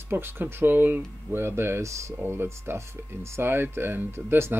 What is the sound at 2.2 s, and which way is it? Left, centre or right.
Speech, right.